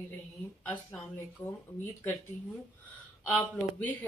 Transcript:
रहीम। अस्सलाम वालेकुम। उम्मीद करती हूँ आप लोग भी।